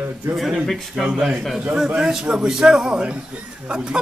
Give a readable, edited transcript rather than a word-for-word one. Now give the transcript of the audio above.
Joe Baines. Joe Baines. The first club was so hard.